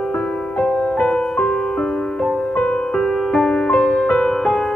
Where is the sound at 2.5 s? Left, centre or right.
Left.